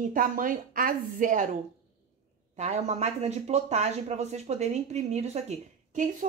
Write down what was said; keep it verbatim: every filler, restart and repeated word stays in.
Em tamanho A zero, tá? É uma máquina de plotagem para vocês poderem imprimir isso aqui. Quem sou